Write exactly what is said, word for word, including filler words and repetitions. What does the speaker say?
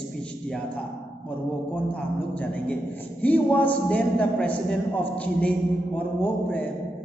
Speech दिया था और वो कौन था, हम लोग जानेंगे। He was then the president of Chile और वो।